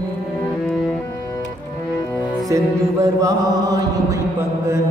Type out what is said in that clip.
செந்துவர் வாயுமை பங்கன்.